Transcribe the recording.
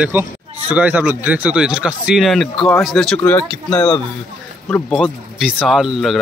देखो। So guys आप लोग देख सकते हो इधर का scene and guys इधर चेक करो यार कितना ज़्यादा मतलब बहुत विशाल लग रहा।